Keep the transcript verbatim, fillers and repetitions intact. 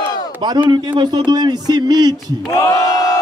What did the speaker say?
Barulho quem gostou do M C Mitch.